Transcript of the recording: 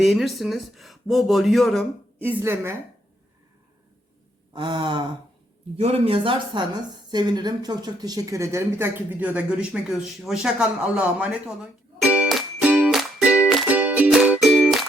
Beğenirsiniz. Bol bol yorum, izleme. Yorum yazarsanız sevinirim. Çok çok teşekkür ederim. Bir dahaki videoda görüşmek üzere. Hoşça kalın. Allah'a emanet olun.